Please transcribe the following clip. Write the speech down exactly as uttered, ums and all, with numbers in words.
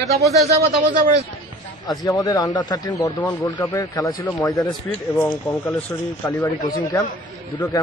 আজকে আমাদের under thirteen Bardhaman gold কাপের খেলা ছিল ময়দানের স্পিড এবং কঙ্কালেশ্বরী কালীবাড়ি কোচিং ক্যাম্প, দুটো ক্যাম্প।